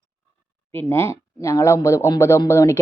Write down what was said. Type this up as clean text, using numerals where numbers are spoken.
പിന്നെ ഞങ്ങൾ 9 മണിക്ക്.